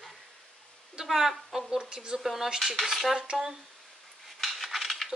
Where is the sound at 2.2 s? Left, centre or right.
Centre.